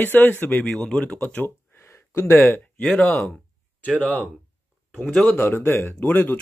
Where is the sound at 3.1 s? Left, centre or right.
Centre.